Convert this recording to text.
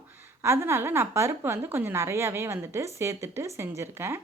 அதனால் நான் பருப்பு வந்து கொஞ்சம் நிறையாவே வந்துட்டு சேர்த்துட்டு செஞ்சுருக்கேன்.